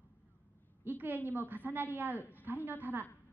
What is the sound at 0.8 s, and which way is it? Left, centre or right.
A woman's voice, right.